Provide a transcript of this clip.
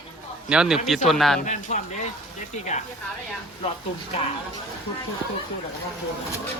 เหนียวหนึบติดทนนาน แม่นความเด้เจ๊ติ๊กอ่ะ หลอดตุ่มกาทุบทุบทุบทุบแล้วก็มองดู